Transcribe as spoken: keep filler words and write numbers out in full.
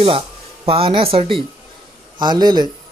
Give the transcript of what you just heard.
पाहण्यासाठी आलेले.